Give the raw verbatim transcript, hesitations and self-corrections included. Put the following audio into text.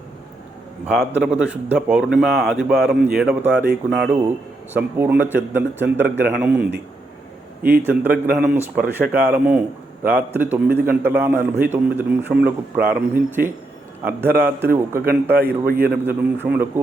భాద్రపద శుద్ధ పౌర్ణిమ ఆదివారం ఏడవ తారీఖు నాడు సంపూర్ణ చంద్ర చంద్రగ్రహణం ఉంది. ఈ చంద్రగ్రహణం స్పర్శకాలము రాత్రి తొమ్మిది గంటల నలభై తొమ్మిది నిమిషములకు ప్రారంభించి అర్ధరాత్రి ఒక గంట ఇరవై ఎనిమిది నిమిషములకు.